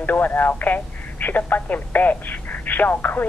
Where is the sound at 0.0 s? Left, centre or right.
Left.